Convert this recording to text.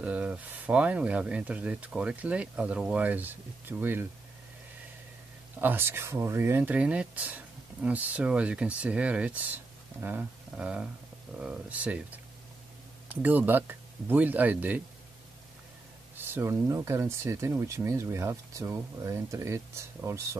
fine, we have entered it correctly, otherwise it will ask for re-entering it. So as you can see here, it's saved. Go back, build ID. So no current setting, which means we have to enter it also.